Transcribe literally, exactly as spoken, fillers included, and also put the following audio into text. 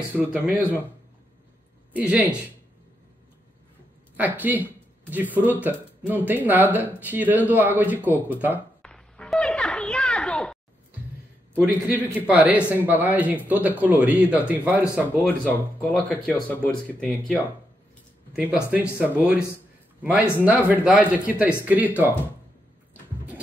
Fruta mesmo. E, gente, aqui de fruta não tem nada tirando a água de coco, tá? Por incrível que pareça, a embalagem toda colorida, tem vários sabores, ó. Coloca aqui, ó, os sabores que tem aqui, ó. Tem bastante sabores, mas na verdade aqui tá escrito, ó,